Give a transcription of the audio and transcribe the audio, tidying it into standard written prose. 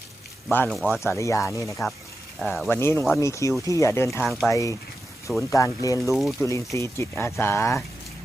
บ้านลุงออสสารยานี่นะครับ วันนี้ลุงออสมีคิวที่จะเดินทางไปศูนย์การเรียนรู้จุลินทรีย์จิตอาสา